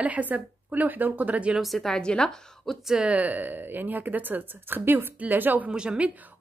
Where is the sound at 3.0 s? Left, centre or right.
Right.